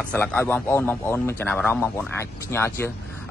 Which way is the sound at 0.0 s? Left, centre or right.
Centre.